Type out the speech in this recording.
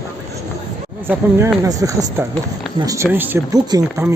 Zapomniałem nazwy hostelu. Na szczęście Booking pamięta.